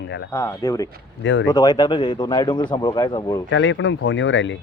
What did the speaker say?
हा देवरे. देवरे. तो तर वैतागलोच आहे, तो नाही डोंगर सांभाळू काय सांभाळू. त्याला इकडून फोन येऊ राहिले.